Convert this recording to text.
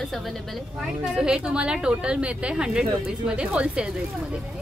Available आहे. सो हे तुम्हाला total मिळतंय 100 रुपीजमध्ये, होलसेल रेटमध्ये.